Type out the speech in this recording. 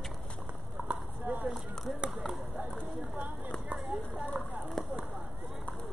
Get intimidated.